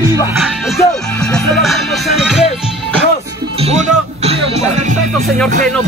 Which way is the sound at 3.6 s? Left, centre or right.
Right.